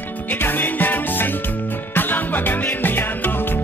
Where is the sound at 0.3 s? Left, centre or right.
Left.